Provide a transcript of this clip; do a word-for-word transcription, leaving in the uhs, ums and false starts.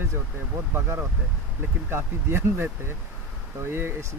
होते हैं, बहुत बगर होते हैं, लेकिन काफ़ी ध्यान में थे। तो ये इस।